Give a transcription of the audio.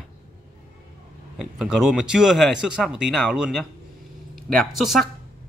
Đấy, phần chrome mà chưa hề xước sát một tí nào luôn nhá. Đẹp xuất sắc.